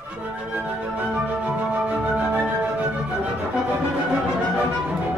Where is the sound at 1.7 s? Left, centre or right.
Right.